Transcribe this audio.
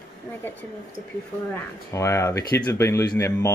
And I get to move the people around. Wow, the kids have been losing their mind.